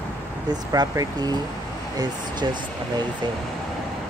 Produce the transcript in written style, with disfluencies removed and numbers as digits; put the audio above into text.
This property is just amazing.